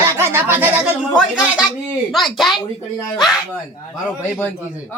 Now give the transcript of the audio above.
ઘરના પાછળ જતો ચોરી કરે છે. નો જાય. ચોરી કરીને આવ્યો ભાઈબંધ. મારો ભાઈબંધ કીધું.